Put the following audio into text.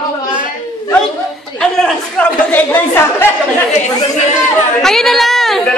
Ay, ano na, scrambled egg na isa. Kayo na lang!